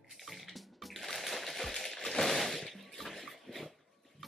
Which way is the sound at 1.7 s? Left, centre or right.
Centre.